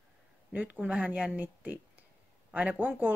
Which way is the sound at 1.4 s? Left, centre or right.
Right.